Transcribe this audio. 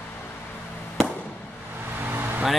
My